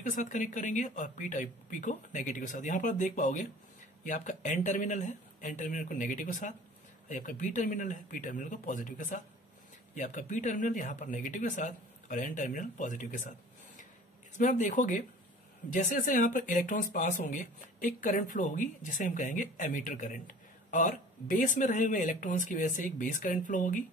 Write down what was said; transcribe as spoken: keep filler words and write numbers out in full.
के साथ कनेक्ट करेंगे और P type P को नेगेटिव के साथ। यहाँ पर आप देख पाओगे ये आपका एन टर्मिनल है, एन टर्मिनल को नेगेटिव के साथ, ये आपका बी टर्मिनल है, बी टर्मिनल को पॉजिटिव के साथ, ये आपका पी टर्मिनल यहाँ पर नेगेटिव के साथ और N terminal positive के साथ। इसमें आप देखोगे जैसे जैसे यहाँ पर इलेक्ट्रॉन्स पास होंगे एक करंट फ्लो होगी जिसे हम कहेंगे एमीटर करंट, और बेस में रहे हुए इलेक्ट्रॉन्स की वजह से एक base current flow होगी।